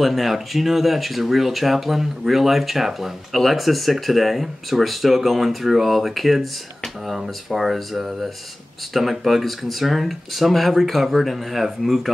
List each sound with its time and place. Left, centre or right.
0.0 s speech: centre